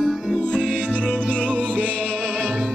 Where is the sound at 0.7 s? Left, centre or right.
Left.